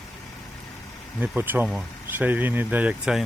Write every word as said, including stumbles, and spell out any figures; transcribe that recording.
Ні по чому. Ще й він іде, як ця.